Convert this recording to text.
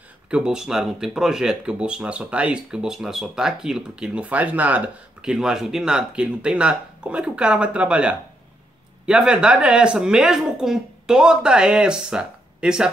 Porque o Bolsonaro não tem projeto, porque o Bolsonaro só tá isso, porque o Bolsonaro só tá aquilo, porque ele não faz nada, porque ele não ajuda em nada, porque ele não tem nada. Como é que o cara vai trabalhar? E a verdade é essa, mesmo com toda esse